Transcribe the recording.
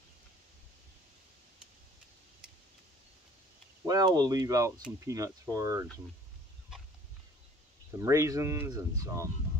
Well, we'll leave out some peanuts for her and some raisins and some